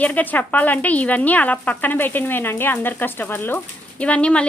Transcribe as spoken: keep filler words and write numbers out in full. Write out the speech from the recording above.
క్లియర్గా చెప్పాలంటే ఇవన్నీ అలా పక్కన పెట్టినవేనండి అందరు కస్టమర్లు. ఇవన్నీ మళ్ళీ.